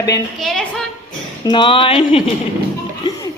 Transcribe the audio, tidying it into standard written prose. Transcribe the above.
બેન? નહીં.